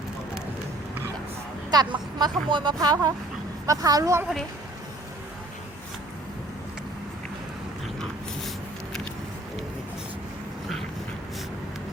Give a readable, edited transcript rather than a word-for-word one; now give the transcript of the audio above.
กัดมาขโมยมะพร้าวเขามะพร้าวร่วงพอดี